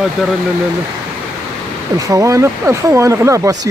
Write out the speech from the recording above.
الخوانق لا بأس.